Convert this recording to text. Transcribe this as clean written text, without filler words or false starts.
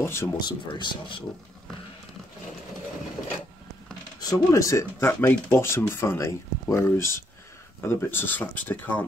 Bottom wasn't very subtle. So what is it that made Bottom funny, whereas other bits of slapstick aren't?